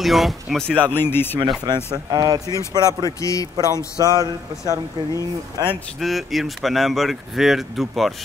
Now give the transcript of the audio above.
Lyon, uma cidade lindíssima na França. Decidimos parar por aqui para almoçar, passear um bocadinho antes de irmos para Nürnberg ver do Porsche.